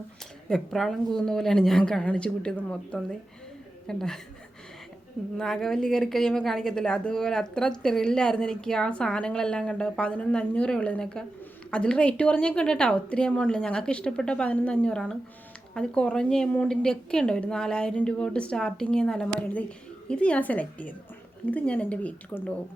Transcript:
വെപ്രാളം കൂവുന്ന പോലെയാണ് ഞാൻ കാണിച്ചു കൂട്ടിയത് മൊത്തം. ദേ കണ്ട, നാഗവല്ലി കയറി കഴിയുമ്പോൾ കാണിക്കത്തില്ല, അതുപോലെ അത്ര ത്രില്ലായിരുന്നു എനിക്ക് ആ സാധനങ്ങളെല്ലാം കണ്ടത്. 11,500 ഉള്ളൂ ഇതിനൊക്കെ. അതിൽ റേറ്റ് കുറഞ്ഞൊക്കെ ഉണ്ട് കേട്ടോ, ഒത്തിരി എമൗണ്ടില്ല. ഞങ്ങൾക്ക് ഇഷ്ടപ്പെട്ട 11,500 ആണ്. അത് കുറഞ്ഞ എമൗണ്ടിന്റെ ഒക്കെ ഉണ്ട്. ഒരു 4000 രൂപ തൊട്ട് സ്റ്റാർട്ടിങ് ചെയ്യുന്ന അലമാരയുണ്ട്. ഇത് ഞാൻ സെലക്ട് ചെയ്തു. ഇത് ഞാൻ എന്റെ വീട്ടിൽ കൊണ്ടുപോകും.